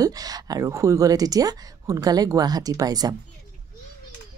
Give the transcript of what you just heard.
আৰু শুই গ'লে তেতিয়া সোনকালে গুৱাহাটী পাই যাম।